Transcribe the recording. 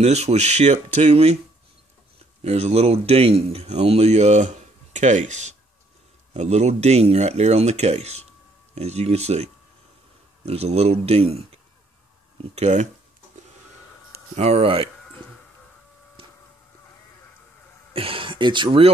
This was shipped to me. There's a little ding on the case. A little ding right there on the case. As you can see. There's a little ding. Okay. All right. It's real.